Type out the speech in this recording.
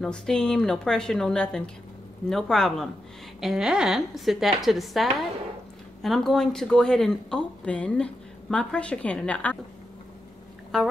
No steam, no pressure, no nothing. No problem. And sit that to the side. And I'm going to go ahead and open my pressure canner. Now, all